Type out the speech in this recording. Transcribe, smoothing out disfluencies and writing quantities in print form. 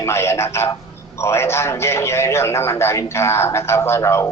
ม่ๆนะครับ ขอให้ท่านแยกแยะเรื่องน้ำมันดาวินคานะครับ ว่าเรา